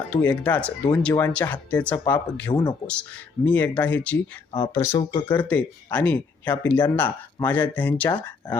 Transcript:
तू एकदाच दोन जीवांच्या हत्येचं पाप घेऊ नकोस. मी एकदा ह्याची प्रसव करते आणि ह्या पिल्ल्यांना माझ्या त्यांच्या.